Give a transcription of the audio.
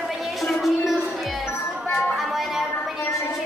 Najobľúbenejšia činnosť je futbal a moja najobľúbenejšia